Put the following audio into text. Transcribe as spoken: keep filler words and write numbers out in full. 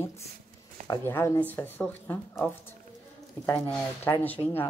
Jetzt, weil wir haben es versucht, ne, oft mit einer kleinen Schwinger.